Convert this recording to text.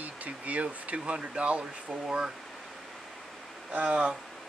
To give $200 for.